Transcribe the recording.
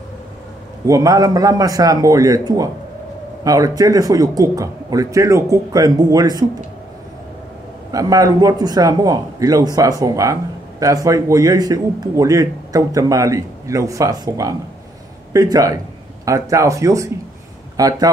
Ua malamalama Samoa i le Atua, a o le tele foi o kuka, o le tele o kuka e mu ai le supo. Faamalulu atu Samoa i lau faafofogaaga, pe afai ua i ai se upu ua le tautamalii i lau faafofogaaga. Peitai, a taofiofi, a.